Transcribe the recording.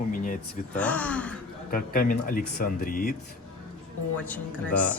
Меняет цвета, как камень Александрит. Очень красиво. Да,